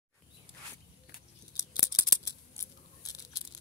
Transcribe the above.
(no speech)